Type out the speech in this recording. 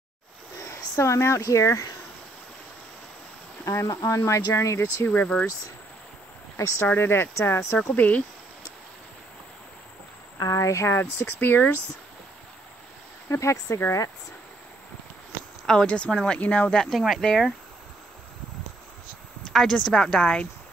So I'm out here. I'm on my journey to Two Rivers. I started at Circle B. I had 6 beers and a pack of cigarettes. Oh, I just want to let you know that thing right there, I just about died.